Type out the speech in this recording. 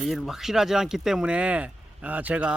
확실하지 않기 때문에 제가.